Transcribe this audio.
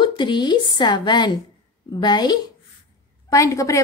37 by பாயிண்ட்டுக்கு அப்புறம்.